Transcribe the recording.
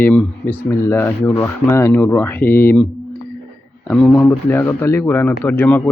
বিসমিল্লাহির রহমানির রহিম। আমি মোহাম্মদ লিয়াকত আলী কোরআনের তর্জমা।